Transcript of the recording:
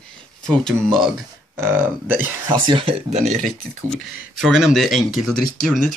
Photomug. Alltså, den är riktigt cool. Frågan är om det är enkelt att dricka ur den, det.